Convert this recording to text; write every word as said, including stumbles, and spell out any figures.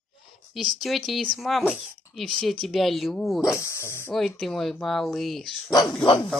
И с тетей, и с мамой. И все тебя любят. Ой, ты мой малыш.